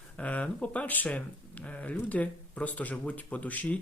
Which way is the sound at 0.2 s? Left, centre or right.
Left.